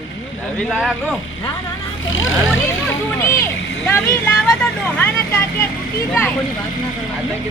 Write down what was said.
નવી લાયા કો? ના ના ના. જૂની તો જૂની, નવી લાવે તો ડોહાના ટાંટિયા તૂટી જાય. કોની વાત ના કરવાની. આ તો.